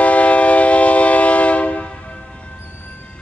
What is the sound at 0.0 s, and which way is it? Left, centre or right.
Train, left.